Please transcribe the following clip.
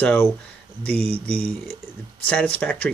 So the satisfactory